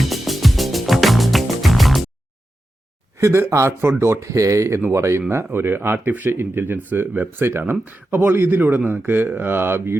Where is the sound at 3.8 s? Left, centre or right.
Right.